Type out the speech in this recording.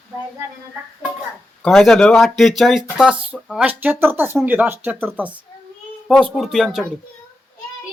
बाहेर जाण्याला लागतंय का? काय झालं, 48 तास, 78 तास होऊन गेलं, 78 तास पाऊस पडतोय आमच्याकडे.